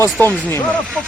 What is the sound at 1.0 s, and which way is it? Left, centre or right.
Speech, centre.